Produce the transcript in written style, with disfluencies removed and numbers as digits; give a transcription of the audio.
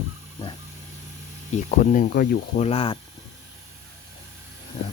นะ อีกคนหนึ่งก็อยู่โคราช